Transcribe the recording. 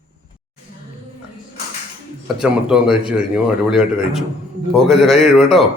അച്ഛൻ മൊത്തം കഴിച്ചു കഴിഞ്ഞു, അടിപൊളിയായിട്ട് കഴിച്ചു. ഓക്കെ, കൈ കഴുകും കേട്ടോ.